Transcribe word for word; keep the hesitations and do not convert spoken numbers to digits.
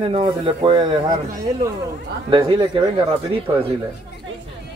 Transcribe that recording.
No se le puede dejar. Decirle que venga rapidito, decirle.